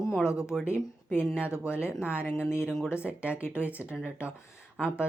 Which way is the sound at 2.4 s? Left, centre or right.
Left.